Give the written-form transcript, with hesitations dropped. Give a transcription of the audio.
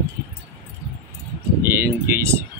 NGC.